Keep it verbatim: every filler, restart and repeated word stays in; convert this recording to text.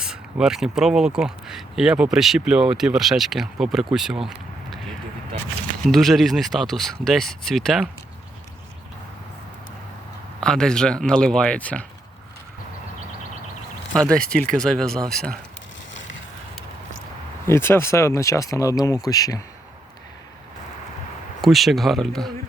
Верхню проволоку, і я поприщіплював ті вершечки, поприкусював. Дуже різний статус. Десь цвіте, а десь вже наливається. А десь тільки зав'язався. І це все одночасно на одному кущі. Кущик Гарольда.